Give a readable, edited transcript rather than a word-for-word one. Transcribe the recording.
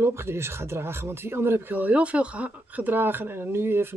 Voorlopig deze ga dragen, want die andere heb ik al heel veel gedragen. En nu even.